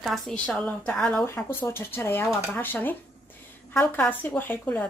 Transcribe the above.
Kaasi insha Allahu tacaala waxaan kusoo jarjarayaa waa bahashani. Halkaasi waxay ku leedahay.